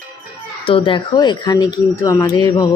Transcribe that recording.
তো দেখো এখানে কিন্তু আমাদের।